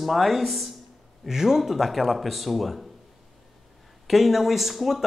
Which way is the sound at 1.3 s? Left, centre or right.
Centre.